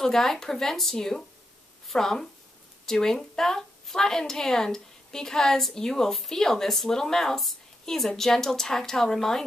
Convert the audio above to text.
Little guy prevents you from doing the flattened hand because you will feel this little mouse. He's a gentle tactile reminder.